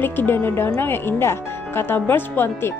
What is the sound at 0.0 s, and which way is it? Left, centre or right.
Speech, left.